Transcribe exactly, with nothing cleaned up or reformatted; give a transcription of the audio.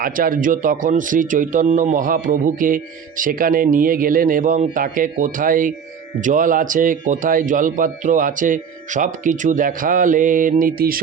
আচার্য তখন শ্রী চৈতন্য মহাপ্রভুকে সেখানে নিয়ে গেলেন এবং তাকে কোথায় জল আছে, কোথায় জলপাত্র আছে সব কিছু দেখালেন। ইতি।